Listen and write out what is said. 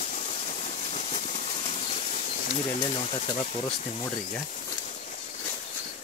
ನೀರು ಎಲ್ಲೆಲ್ಲಿ ಹೊಂಟತ್ತೆಲ್ಲ ತೋರಿಸ್ತೀನಿ ನೋಡ್ರಿ ಈಗ.